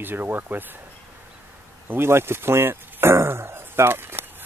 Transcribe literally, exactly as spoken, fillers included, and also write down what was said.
Easier to work with. And we like to plant about